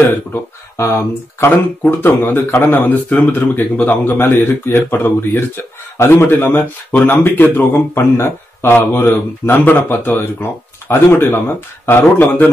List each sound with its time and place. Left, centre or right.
0.0 s a man's voice: left